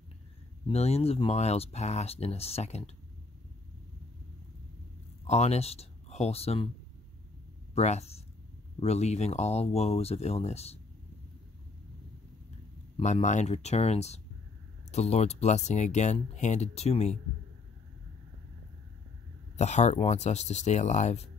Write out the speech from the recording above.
Millions of miles passed in a second. Honest, wholesome breath, relieving all woes of illness. My mind returns, the Lord's blessing again handed to me. The heart wants us to stay alive.